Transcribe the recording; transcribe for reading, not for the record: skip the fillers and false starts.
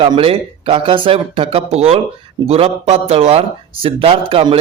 Kamble, ಕಾಕಾಸಾಹೇಬ್ ಠಕಪ್ಪಗೋಳ್, Gurappa Talawar, Siddharth Kamble.